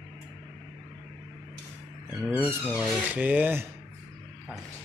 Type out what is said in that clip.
امروز مورخه.